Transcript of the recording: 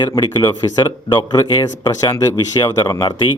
Medical officer doctor AS Prashant വിഷയാവതരണം നടത്തി.